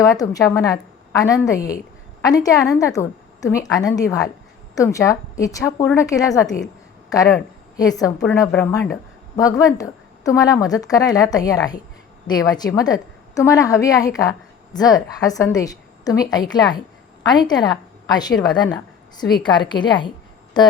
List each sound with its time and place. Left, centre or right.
0.0 s a woman's voice: centre